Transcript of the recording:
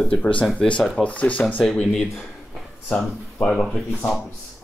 To present this hypothesis and say we need some biological samples.